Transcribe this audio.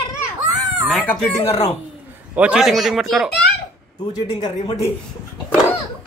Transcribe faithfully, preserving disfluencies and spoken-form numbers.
मैं कब चीटिंग कर रहा हूँ? ओ चीटिंग वीटिंग मत करो। तू चीटिंग कर रही है मोटी।